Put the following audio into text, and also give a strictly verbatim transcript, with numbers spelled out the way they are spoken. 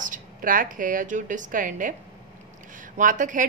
Track है या जो डिस्क का एंड है वहाँ तक हेड।